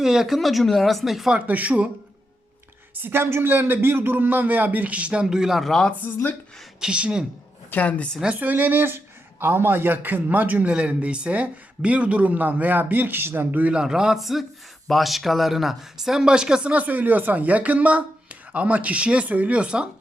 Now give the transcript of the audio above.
Ve yakınma cümleler arasındaki fark da şu. Sitem cümlelerinde bir durumdan veya bir kişiden duyulan rahatsızlık kişinin kendisine söylenir. Ama yakınma cümlelerinde ise bir durumdan veya bir kişiden duyulan rahatsızlık başkalarına. Sen başkasına söylüyorsan yakınma ama kişiye söylüyorsan